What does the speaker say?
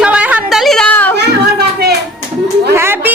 সবাই হাততালি দাও। হ্যাপি।